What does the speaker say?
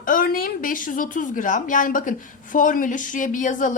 Örneğin 530 gram. Yani bakın formülü şuraya bir yazalım.